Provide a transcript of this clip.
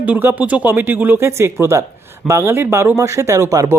Durga Puja কমিটিগুলোকে check প্রদান। বাঙালির 12 মাসে 13 পার্বণ।